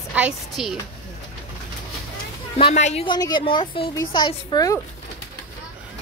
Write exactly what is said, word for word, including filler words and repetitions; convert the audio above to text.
Iced tea. Mama, you gonna get more food besides fruit?